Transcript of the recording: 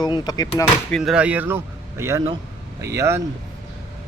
Yung takip ng spin dryer, no. Ayan, no. Ayan.